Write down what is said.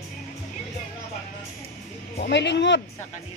Wa may linghod. Sa kanila.